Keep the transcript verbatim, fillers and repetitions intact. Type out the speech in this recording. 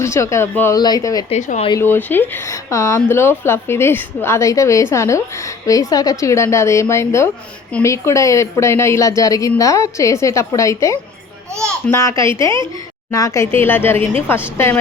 ఒక బౌల్ అయితే పెట్టేసి ఆయిల్ పోసి అందులో ఫ్లఫీది అదైతే వేసాను. వేసాక చూడండి అది ఏమైందో. మీకు కూడా ఎప్పుడైనా ఇలా జరిగిందా చేసేటప్పుడు? అయితే నాకైతే నాకైతే ఇలా జరిగింది ఫస్ట్ టైం.